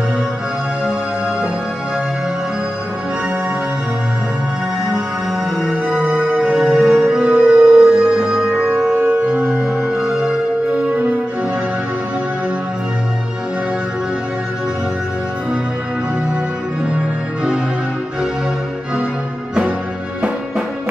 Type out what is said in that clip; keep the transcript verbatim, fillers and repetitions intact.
(no speech)